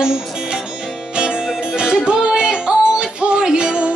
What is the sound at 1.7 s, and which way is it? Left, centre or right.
Music, centre.